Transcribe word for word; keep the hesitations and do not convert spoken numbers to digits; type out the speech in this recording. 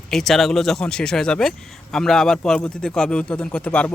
এই চারাগুলো যখন শেষ হয়ে যাবে, আমরা আবার পরবর্তীতে কবে উৎপাদন করতে পারবো।